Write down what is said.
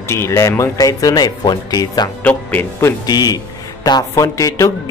တီႈ လႄႈ မိူင်းတႆးၸိူဝ်းၼႆႉ ၾူၼ်တေၸၢင်ႈတူၵ်းပဵၼ်ပိုၼ်ႉတီႈ။ တႃႇၾူၼ်တေတူၵ်း